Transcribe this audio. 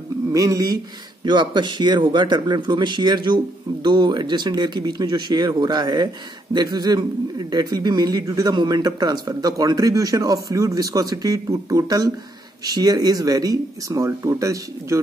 Mainly जो आपका share होगा टर्बुलेंट फ्लो में, शेयर जो दो एडजेसेंट लेयर के बीच में जो शेयर हो रहा है, that will be mainly due to the momentum transfer. The contribution of fluid viscosity to total shear is very small. Total जो